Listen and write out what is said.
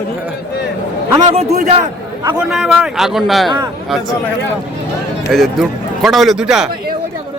আমার গরু দুই দাঁত, এখন নাই ভাই। এখন না। আচ্ছা, এই যে কটা হলো? দুটা।